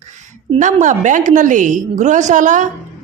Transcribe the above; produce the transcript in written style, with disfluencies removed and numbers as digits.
ನಮ್ಮ ಬ್ಯಾಂಕ್ನಲ್ಲಿ ಗೃಹ ಸಾಲ.